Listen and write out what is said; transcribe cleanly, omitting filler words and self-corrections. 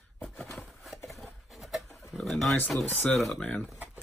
Really nice little setup, man.